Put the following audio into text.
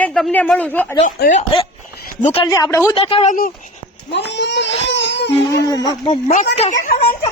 તમને મળું છું. જો, દુકાન છે, આપણે શું દેખાડવાનું? મસ્ત.